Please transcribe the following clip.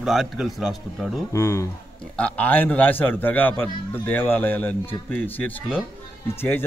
Articles రాస్తుంటాడు. ఆయన రాశాడు దగాపడ్డ దేవాలయాలు అని చెప్పి శీర్షికలో ఈ.